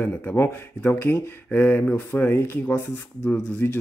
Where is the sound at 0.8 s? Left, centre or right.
Left.